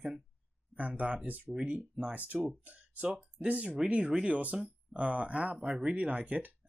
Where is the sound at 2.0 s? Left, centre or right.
Right.